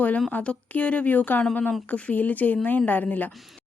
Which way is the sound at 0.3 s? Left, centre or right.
Left.